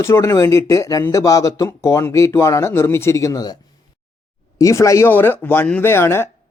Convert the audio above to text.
റോഡിന് വേണ്ടിയിട്ട് രണ്ട് ഭാഗത്തും കോൺക്രീറ്റ് വാളാണ് നിർമ്മിച്ചിരിക്കുന്നത്. ഈ fly over one way ആണ്.